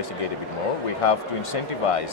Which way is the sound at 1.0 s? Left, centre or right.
Left.